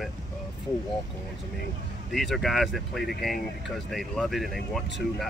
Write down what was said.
Full walk-ons. I mean, these are guys that play the game because they love it and they want to, not